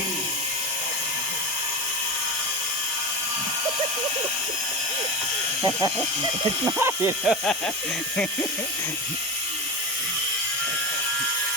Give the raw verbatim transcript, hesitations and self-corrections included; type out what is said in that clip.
Smile.